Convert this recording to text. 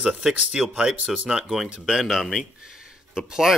It's a thick steel pipe, so it's not going to bend on me. The plywood.